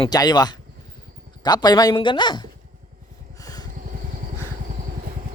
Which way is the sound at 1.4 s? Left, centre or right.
Centre.